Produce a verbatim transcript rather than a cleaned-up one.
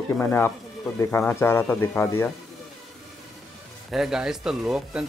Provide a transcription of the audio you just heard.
कि मैंने आपको दिखाना चाह रहा था, दिखा दिया। है गाइस। तो लोग तन।